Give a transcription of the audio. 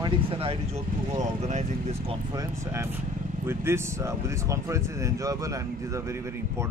Mathematics at IIT Jodhpur who are organizing this conference, and with this conference is enjoyable, and these are very, very important.